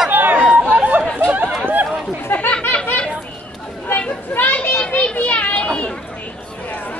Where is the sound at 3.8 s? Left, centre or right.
Left.